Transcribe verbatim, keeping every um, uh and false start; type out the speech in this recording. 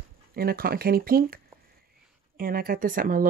in a cotton candy pink. And I got this at my local.